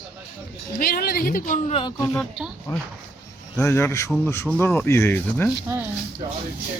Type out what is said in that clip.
বের হলে দেখি তো কোন কোন রোডটা। অনেক জায়গাটা সুন্দর সুন্দর ইয়ে হয়ে গেছে না? হ্যাঁ।